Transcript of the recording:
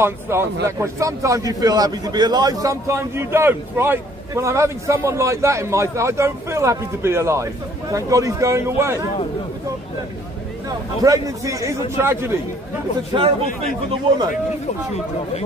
Answer that question. Sometimes you feel happy to be alive, sometimes you don't, right? When I'm having someone like that in my I don't feel happy to be alive. Thank God he's going away. Pregnancy is a tragedy. It's a terrible thing for the woman.